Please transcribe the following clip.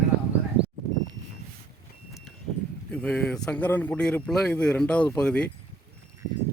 இது சங்கரன் குடியிருப்பில் இது ரெண்டாவது பகுதி.